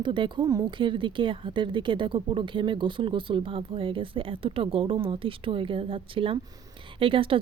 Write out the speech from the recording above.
দেখো মুখের দিকে, হাতের দিকে দেখো পুরো ঘেমে গোসল গোসল ভাব হয়ে গেছে, এতটা গরম, অতিষ্ঠ হয়ে যাচ্ছিলাম। এই গাছটা।